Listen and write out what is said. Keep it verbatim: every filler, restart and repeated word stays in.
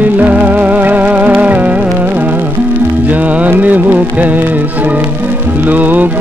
मिला, जाने वो कैसे लोग।